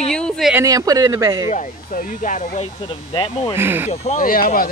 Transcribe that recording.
Use it and then put it in the bag. Right. So you got to wait till that morning. Your clothes. Yeah, I'm about